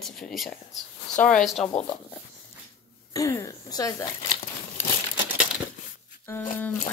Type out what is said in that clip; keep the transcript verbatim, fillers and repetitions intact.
fifty seconds. Sorry I stumbled on that. Besides that. Um,